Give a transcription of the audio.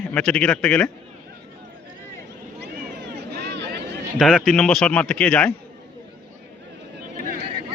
ম্যাচে টিকে রাখতে গেলে। দেখা যাক 3 নম্বর শট মারতে কে যায়।